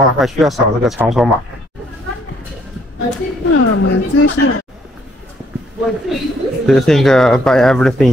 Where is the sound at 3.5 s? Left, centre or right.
Left.